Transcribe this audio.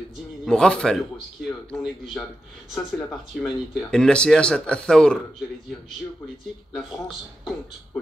مغفل. إن سياسة الثور.